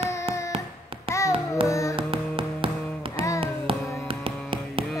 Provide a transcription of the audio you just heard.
Allah, Allah, ya.